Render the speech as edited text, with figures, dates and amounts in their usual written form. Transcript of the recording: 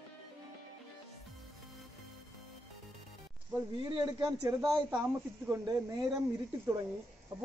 അപ്പോൾ വീഡിയോ എടുക്കാൻ ചെറുതായി താമസിച്ചുകൊണ്ട് നേരം ഇരുട്ടി തുടങ്ങി. അപ്പോൾ